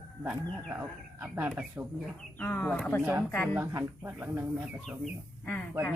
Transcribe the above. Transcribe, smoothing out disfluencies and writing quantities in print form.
บ้านแม่ก็เอามาผสมอยู่ อ๋อ ขวด เอาผสมกัน บางหันขวดบางหนึ่งแม่ผสมอยู่ ขวด ค่ะ